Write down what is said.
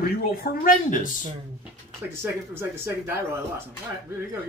You rolled horrendous. It's like the second. It was like the second die roll I lost. I'm like, all right, here you go.